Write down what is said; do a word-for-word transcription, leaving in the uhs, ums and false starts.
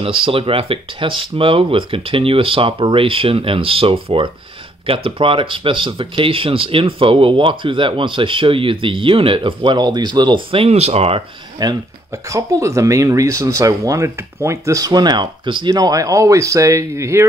Oscillographic test mode with continuous operation and so forth. Got the product specifications info. We'll walk through that once I show you the unit of what all these little things are. And a couple of the main reasons I wanted to point this one out, because, you know, I always say, here